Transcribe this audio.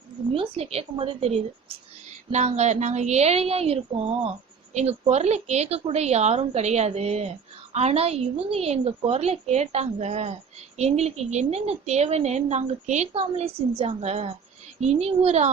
நியூஸில் கேட்கும் போதே தெரியுது, நாங்கள் ஏழையாக இருக்கோம், எங்கள் குரலை கேட்கக்கூட யாரும் கிடையாது. ஆனால் இவங்க எங்கள் குரலை கேட்டாங்க, எங்களுக்கு என்னென்ன தேவைன்னு நாங்கள் கேட்காமலே செஞ்சாங்க. இனி ஒரு